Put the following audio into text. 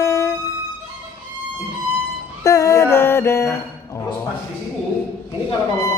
Nah, terus pas di sini, ini kalau kamu